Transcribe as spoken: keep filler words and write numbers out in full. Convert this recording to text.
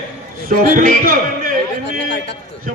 स्वप्नील. यांनी.